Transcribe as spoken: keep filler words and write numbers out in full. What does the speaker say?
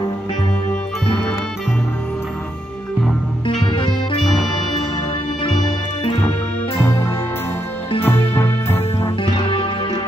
(no speech)